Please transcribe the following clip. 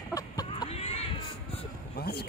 マジか。